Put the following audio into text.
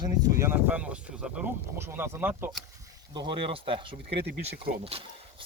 Не цю, я, напевно, ось цю заберу, тому що вона занадто догори росте, щоб відкрити більше крону.